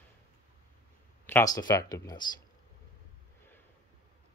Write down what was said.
Cost effectiveness.